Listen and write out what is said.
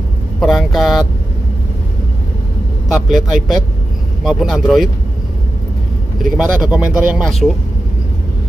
Perangkat tablet iPad maupun Android. Jadi kemarin ada komentar yang masuk.